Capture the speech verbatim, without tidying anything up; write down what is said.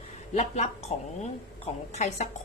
ลับๆของของใครสัก